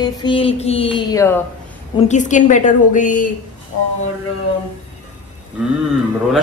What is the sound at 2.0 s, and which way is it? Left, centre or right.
A woman's voice, left.